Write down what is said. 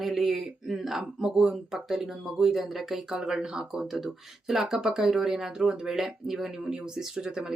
ಮನೆಯಲ್ಲಿ ಮಗು ಒಂದು ಪಕ್ಕದಲ್ಲಿ ಇನ್ನೊಂದು ಮಗು ಇದೆ ಅಂದರೆ ಕೈ ಕಾಲುಗಳನ್ನ ಹಾಕುವಂಥದ್ದು. ಸೊ ಇಲ್ಲ ಅಕ್ಕಪಕ್ಕ ಇರೋರು ಏನಾದರೂ ಒಂದು ವೇಳೆ ಇವಾಗ ನೀವು ಸಿಸ್ಟ್ರ್ ಜೊತೆ.